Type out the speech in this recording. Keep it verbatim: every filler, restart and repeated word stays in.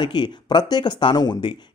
ప్రత్యేక స్థానం ఉంది.